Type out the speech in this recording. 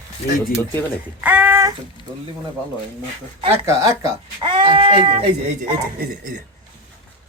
এই যে। ধরতে হবে নাকি? ধরলি মনে হয় ভালো হয় না তো। একা একা, এই যে এই যে এই যে এই যে এই যে।